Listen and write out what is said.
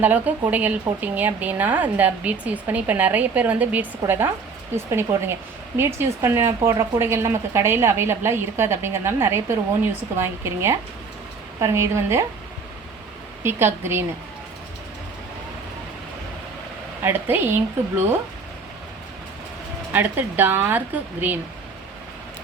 அளவுக்கு கூடைகள் போட்டிங்க அப்படின்னா இந்த பீட்ஸ் யூஸ் பண்ணி, இப்போ நிறைய பேர் வந்து பீட்ஸ் கூட தான் யூஸ் பண்ணி போடுறீங்க. பீட்ஸ் யூஸ் பண்ண போடுற கூடைகள் நமக்கு கடையில் அவைலபிளாக இருக்காது அப்படிங்கிறதுனால நிறைய பேர் ஓன் யூஸுக்கு வாங்கிக்கிறீங்க. பாருங்கள், இது வந்து பீகாக் க்ரீனு, அடுத்து இங்கு ப்ளூ, அடுத்து டார்க் க்ரீன்.